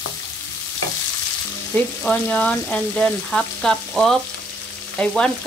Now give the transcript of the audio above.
Red onion, and then half cup of, ay 1